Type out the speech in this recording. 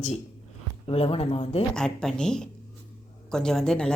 இவ்வளவும் நம்ம வந்து ஆட் பண்ணி கொஞ்சம் வந்து நல்லா.